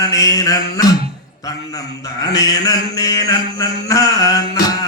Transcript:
நன்னா தன்னம் தானே நன்னே நன்னா.